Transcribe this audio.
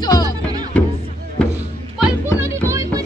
Qualcuno di voi può